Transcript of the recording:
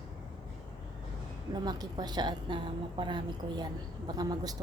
Lumaki pa siya at na maparami ko yan. Baka magustuhan.